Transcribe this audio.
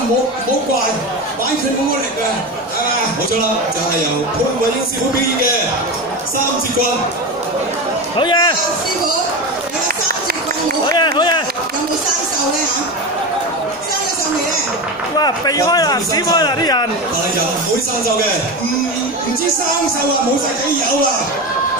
唔好怪，玩佢冇乜力啊，係嘛？冇錯啦，就係由潘偉英師傅表演嘅三節棍。好嘢！師傅，你個三節棍冇好嘢，好嘢！有冇生鏽咧嚇？生咗鏽未咧？哇！避開啦，閃開啦啲人。但係又唔會生鏽嘅。唔知生鏽啊，冇晒幾友啦。